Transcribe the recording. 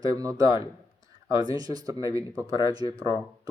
Активно далі. Але з іншої сторони, він і попереджує про ту.